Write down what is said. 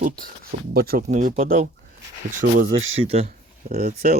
Тут, щоб бачок не випадав, якщо у вас защита ціла.